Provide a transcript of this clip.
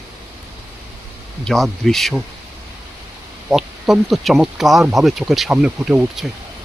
যা দৃশ্য অত্যন্ত চমৎকারভাবে চোখের সামনে ফুটে উঠছে।